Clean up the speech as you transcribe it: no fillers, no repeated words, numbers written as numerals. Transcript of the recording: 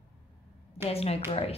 There's no growth.